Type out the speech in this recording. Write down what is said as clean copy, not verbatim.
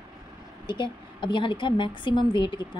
ठीक है, अब यहाँ लिखा है मैक्सिमम वेट कितना।